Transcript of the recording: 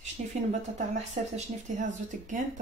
Ticnifin n baṭaṭa ɛla ḥsab tacnift i tarzut teggent.